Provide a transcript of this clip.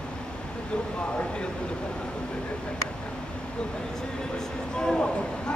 Don't matter.